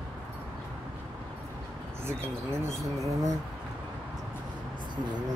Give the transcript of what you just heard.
Zikindimlêne zimrine.